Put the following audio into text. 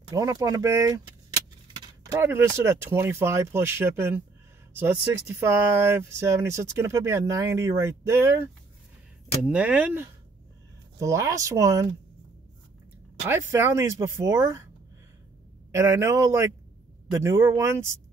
Going up on eBay, probably listed at 25 plus shipping. So that's 65, 70. So it's going to put me at 90 right there. And then the last one, I found these before, and I know like the newer ones,